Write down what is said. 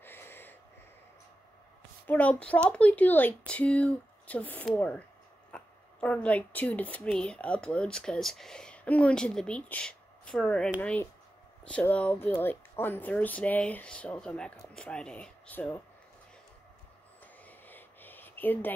But I'll probably do like 2 to 4 or like 2 to 3 uploads because I'm going to the beach for a night. So I'll be like on Thursday, so I'll come back on Friday. So, and I